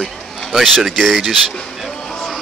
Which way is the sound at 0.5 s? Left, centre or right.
Centre.